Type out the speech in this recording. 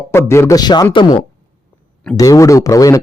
గొప్ప దీర్ఘశాంతము దేవుడు ప్రభువైన.